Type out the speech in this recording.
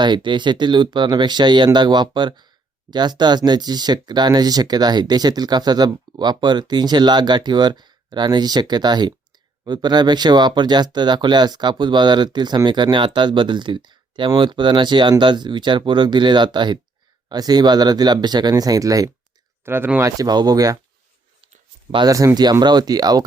आहे. देशातील उत्पादनापेक्षा यंदा वापर जास्त राहण्याची शक्यता आहे. देशातील कापसाचा वापर 300 लाख गाठीवर राहण्याची शक्यता आहे. उत्पन्नापेक्षा वापर जास्त दाखवल्यास कापूस बाजारातील समीकरणे आताच बदलतील. त्यामुळे उत्पादनाचे अंदाज विचारपूर्वक दिले जात आहेत, असेही बाजारातील अभ्यासकांनी सांगितले आहे. चला तर मग आजचे भाव बघूया. बाजार समिती अमरावती आवक.